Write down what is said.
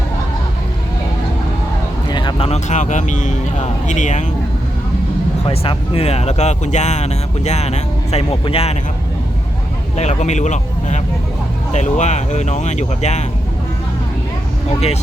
นี่นะครับน้องน้องข้าวก็มีพี่เลี้ยง คอยซับเหงื่อแล้วก็คุณย่านะครับ คุณย่านะใส่หมวกคุณย่านะครับ แรกเราก็ไม่รู้หรอกนะครับ แต่รู้ว่าเออน้องอะอยู่กับย่า โอเค